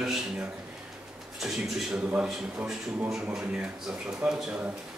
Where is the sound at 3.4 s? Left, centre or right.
Centre.